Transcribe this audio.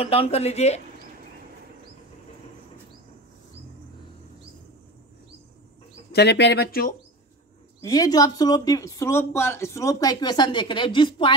Down कर लीजिए। चलिए प्यारे बच्चों, ये जो आप स्लोप का इक्वेशन देख रहे हैं, जिस पॉइंट।